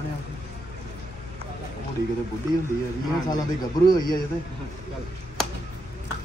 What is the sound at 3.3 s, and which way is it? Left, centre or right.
Speech, centre.